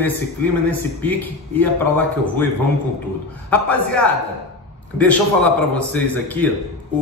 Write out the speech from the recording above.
Nesse clima, nesse pique, e é pra lá que eu vou e vamos com tudo. Rapaziada, deixa eu falar pra vocês aqui.